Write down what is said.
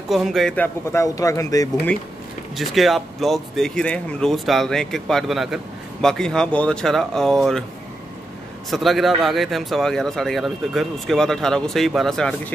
को हम गए थे, आपको पता है, उत्तराखंड देवभूमि, जिसके आप ब्लॉग्स देख ही रहे हैं, हम रोज़ डाल रहे हैं एक एक पार्ट बनाकर। बाकी हाँ बहुत अच्छा रहा। और 17 की रात आ गए थे हम 11:15 11:30 बजे तक घर। उसके बाद 18 को सही 12 से 8 की।